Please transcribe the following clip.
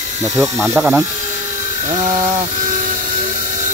មកធឿកប៉ុន្មានទឹកអាហ្នឹង?